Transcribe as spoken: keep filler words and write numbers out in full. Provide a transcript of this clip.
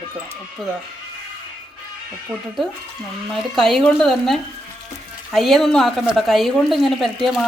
എടുക്കണം. ഉപ്പ് ഇതാ, ഉപ്പിട്ടിട്ട് നന്നായിട്ട് കൈ കൊണ്ട് തന്നെ, അയ്യനൊന്നും ആക്കണ്ട കേട്ടോ, കൈ കൊണ്ട് ഇങ്ങനെ പുരട്ടിയാൽ.